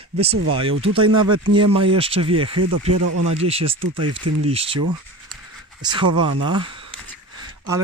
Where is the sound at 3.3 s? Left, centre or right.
Centre.